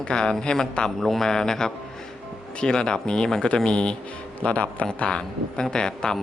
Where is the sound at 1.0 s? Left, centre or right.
Centre.